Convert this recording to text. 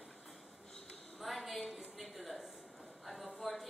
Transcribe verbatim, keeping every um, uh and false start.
My name is Nicholas. I'm a fourteen.